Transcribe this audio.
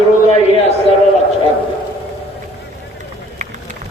विरोध आहे हे असताना लक्षात घ्या.